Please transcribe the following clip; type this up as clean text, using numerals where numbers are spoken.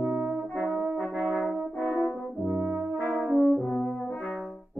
(no speech)